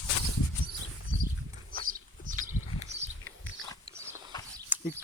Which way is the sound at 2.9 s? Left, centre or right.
Centre.